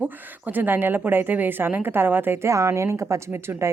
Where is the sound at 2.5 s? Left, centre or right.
Right.